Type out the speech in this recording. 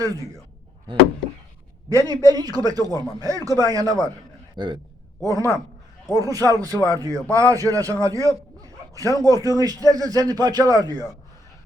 Diyor. Ben hiç köpekten korkmam. Her köpeğin yanına varırım yani. Evet. Korkmam. Korku salgısı var diyor. Bakar şöyle sana diyor. Sen korktuğunu istersen seni parçalar diyor.